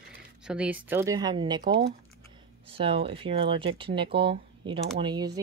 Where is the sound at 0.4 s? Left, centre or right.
Centre.